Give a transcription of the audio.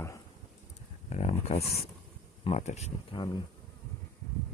Ramka z matecznikami.